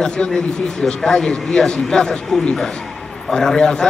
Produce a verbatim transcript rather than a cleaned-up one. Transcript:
De edificios, calles, vías y plazas públicas para realzar.